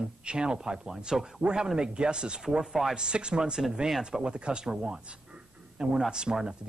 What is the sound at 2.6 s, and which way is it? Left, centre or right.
Speech, centre.